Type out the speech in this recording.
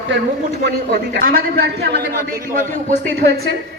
Doctor Mukutmani অধিকারী। আমাদের প্রার্থী আমাদের মধ্যে ইতিমধ্যে উপস্থিত হয়েছেন।